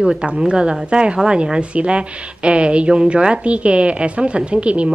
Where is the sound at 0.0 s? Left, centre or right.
Right.